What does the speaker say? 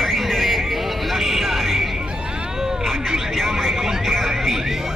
Prendere, lasciare. Aggiustiamo i contratti.